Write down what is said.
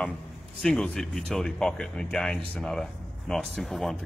Single zip utility pocket, and again, just another nice simple one for